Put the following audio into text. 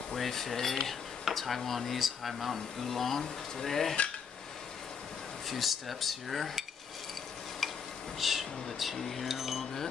Huifei Taiwanese High Mountain Oolong today. A few steps here. Show the tea here a little bit.